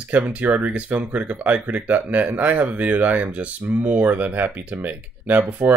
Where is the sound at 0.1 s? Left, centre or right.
Right.